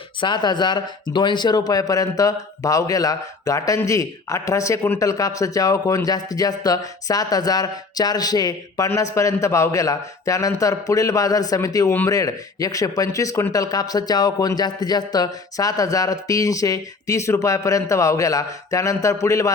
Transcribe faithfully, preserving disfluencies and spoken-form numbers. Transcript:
सात हजार दोनशे रुपयापर्यंत भाव गेला. घाटंजी अठराशे क्विंटल कापसाची आवक होऊन जास्तीत जास्त सात हजार चारशे पन्नासपर्यंत भाव गेला. त्यानंतर पुढील बाजार समिती उमरेड, एकशे पंचवीस क्विंटल कापसाची आवक होऊन जास्तीत जास्त सात हजार तीनशे तीस रुपयापर्यंत भाव गेला. त्यानंतर पुढील.